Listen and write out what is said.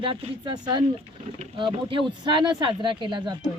शिवरात्रीचा सण मोठ्या उत्साहानं साजरा केला जातोय.